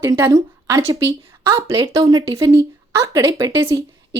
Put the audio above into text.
తింటాను అని చెప్పి ఆ ప్లేట్తో ఉన్న టిఫిన్ని అక్కడే పెట్టేసి.